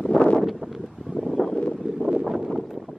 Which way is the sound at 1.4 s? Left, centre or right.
Centre.